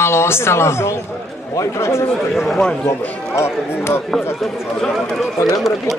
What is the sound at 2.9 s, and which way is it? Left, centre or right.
Speech, left.